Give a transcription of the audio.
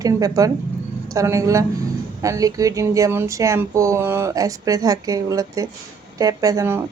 ব্যাপার, কারণ এগুলা লিকুইড যেমন শ্যাম্পু, স্প্রে থাকে, এগুলাতে ট্যাপ পেঁচানো।